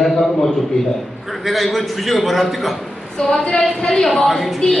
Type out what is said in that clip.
खत्म हो चुकी है। 그래 내가 이번 주제가 뭐라 합니까? So what did I tell you about the theme?